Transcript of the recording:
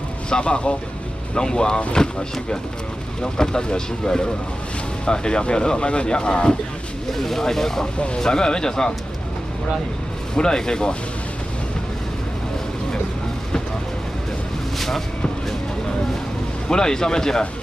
300块，拢有啊，来收起来，拢简单就收起来了啊。啊，下条票了，莫阁伫遐啊，爱伫啊。大哥欲食啥？不来也可以过来。啊？不来伊啥物食？